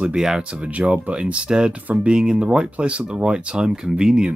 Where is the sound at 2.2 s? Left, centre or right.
Centre.